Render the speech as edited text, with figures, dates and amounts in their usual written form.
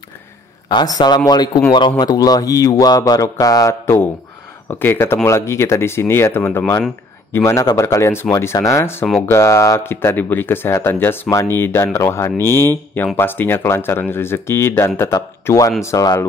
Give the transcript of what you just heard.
Assalamualaikum warahmatullahi wabarakatuh. Oke, ketemu lagi kita di sini ya teman-teman. Gimana kabar kalian semua di sana? Semoga kita diberi kesehatan jasmani dan rohani, yang pastinya kelancaran rezeki dan tetap cuan selalu.